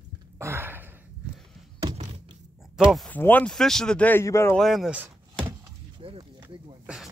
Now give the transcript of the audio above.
The one fish of the day, you better land this. Better be a big one.